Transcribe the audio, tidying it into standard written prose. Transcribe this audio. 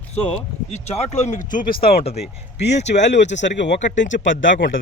So ఈ చార్ట్లో మీకు చూపిస్తూ ఉంటుంది. pH value వచ్చేసరికి 1 నుంచి 10 దాకా ఉంటుంది.